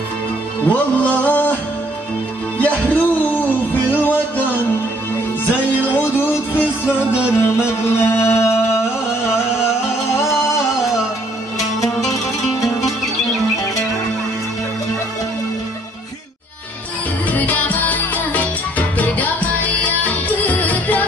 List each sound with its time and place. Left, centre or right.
0.7 s music: left
2.6 s music: left
10.1 s music: left
11.5 s music: left
17.3 s music: left